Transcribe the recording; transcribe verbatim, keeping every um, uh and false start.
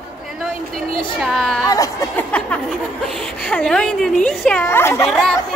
Hello, Indonesia. Hello, Indonesia. Bendera.